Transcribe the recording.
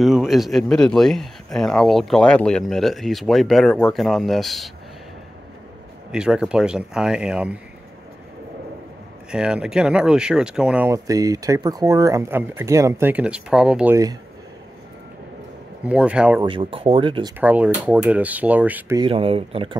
Who is admittedly, and I will gladly admit it, he's way better at working on these record players than I am. And again, I'm not really sure what's going on with the tape recorder. I'm thinking it's probably more of how it was recorded. It's probably recorded at a slower speed on a